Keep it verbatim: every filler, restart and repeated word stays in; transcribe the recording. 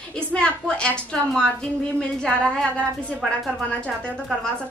इसमें आपको extra margin भी मिल जा रहा है। अगर आप इसे बड़ा करवाना चाहते हो तो करवा सकते।